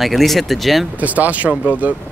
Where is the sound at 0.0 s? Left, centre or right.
Centre.